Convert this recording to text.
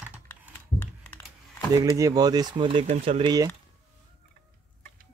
देख लीजिए बहुत ही स्मूथली एकदम चल रही है।